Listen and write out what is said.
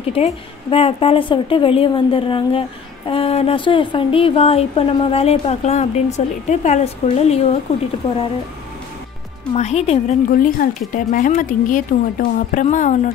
கிட்டே பேலஸை விட்டு வெளியே வந்துடுறாங்க. நசு எஃபண்டி வா இப்போ நம்ம வேலையை பார்க்கலாம் அப்படின்னு சொல்லிட்டு பேலஸ்குள்ளே லியோவை கூட்டிகிட்டு போகிறாரு. மஹிதேவரன் குல்லிஹால் கிட்ட மெஹமத் இங்கேயே தூங்கட்டும், அப்புறமா அவனோட